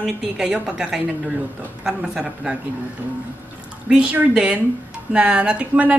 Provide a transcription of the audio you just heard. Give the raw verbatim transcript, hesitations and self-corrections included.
Ngiti kayo pagka kayo nagluluto. Para masarap lagi luto nyo. Be sure din na natikman na.